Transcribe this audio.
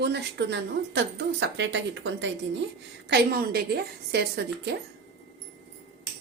ಸ್ಪೂನಷ್ಟು ನಾನು ತೆಗೆದು ಸಪ್ರೇಟಾಗಿ ಇಟ್ಕೊತಾ ಇದ್ದೀನಿ ಕೈಮಾ ಉಂಡೆಗೆ ಸೇರಿಸೋದಕ್ಕೆ.